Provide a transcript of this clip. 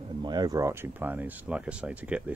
And my overarching plan is, like I say, to get this